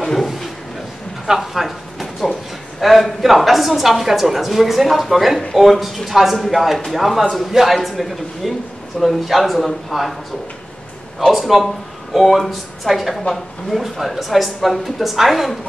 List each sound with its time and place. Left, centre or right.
0.0 s a sound: centre
2.8 s a woman's voice: centre
11.3 s a woman's voice: centre